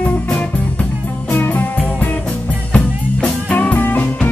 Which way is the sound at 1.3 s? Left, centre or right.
Left.